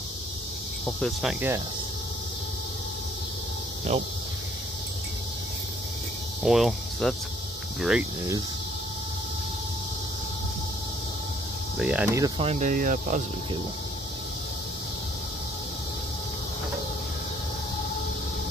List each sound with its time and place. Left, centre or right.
1.0 s speech: centre
3.9 s speech: right
6.4 s speech: centre
11.7 s speech: centre
12.4 s speech: right